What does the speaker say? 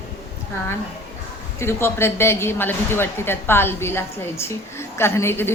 हा ना, तिथे कोपऱ्यात बॅग आहे, मला भीती वाटते त्यात पाल बिल असल्याची, कारण एक.